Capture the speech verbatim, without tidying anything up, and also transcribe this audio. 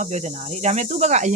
ပြောချင်တာလေ။ဒါပေမဲ့သူ့ဘက်ကအ